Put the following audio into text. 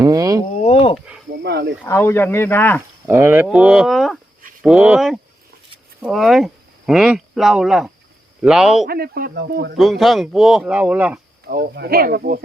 โอ้ บ่มาเลย เอาอย่างนี้นะ เอาอะไรปู่ ปู่ โอ้ย โอ้ย เหล้าล่ะ เหล้า ให้ได้เปิดปู่ ลุงทั้งปู่ เหล้าล่ะ เอา เทศบ่ปู่